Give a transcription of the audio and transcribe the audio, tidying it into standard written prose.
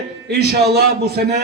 İnşallah bu sene.